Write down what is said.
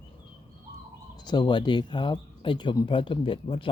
สวัสดีครับไปชมพระสมเด็จวัด